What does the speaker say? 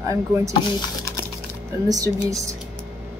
I'm going to eat the Mr. Beast.